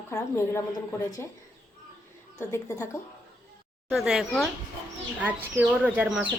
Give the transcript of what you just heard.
খারাপ মেঘলা মতন করেছে, তো দেখতে থাকো। তো দেখো আজকেও রোজার মাসের।